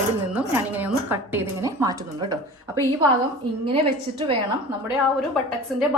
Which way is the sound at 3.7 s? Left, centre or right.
Centre.